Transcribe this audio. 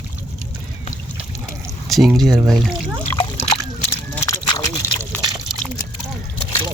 চিংড়ি আর বাইলা।